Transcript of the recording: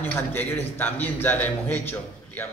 Años anteriores también ya la hemos hecho.